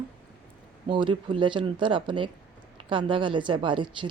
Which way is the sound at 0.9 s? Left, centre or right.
Centre.